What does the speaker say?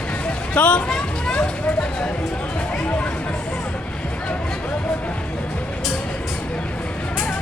চলো।